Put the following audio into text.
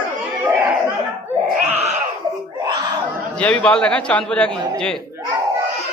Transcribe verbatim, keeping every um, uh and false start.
ये भी बाल देखा चांद बजा की जे।